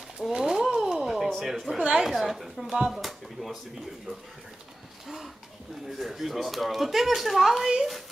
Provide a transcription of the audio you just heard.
Oh, I think Santa's trying to look what I got tell you something. From Baba. Maybe he wants to be your drummer. Excuse me, Starla. То ти вишивала її?